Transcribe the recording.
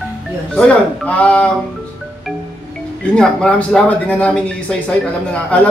Yun. So yun, yun nga, maraming salamat. Di na namin iisa-isa. Alam.